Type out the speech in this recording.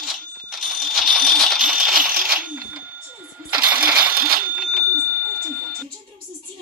Cine a spus că orice face, Centrum susține.